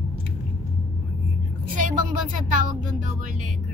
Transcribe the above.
Sa ibang bansa tawag doon double decker.